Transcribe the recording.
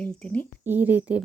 ಹೇಳ್ತೀನಿ. ಈ ರೀತಿ.